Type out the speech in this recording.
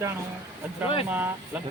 95, 95માં.